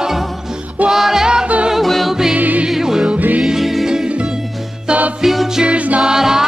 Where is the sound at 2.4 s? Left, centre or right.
Right.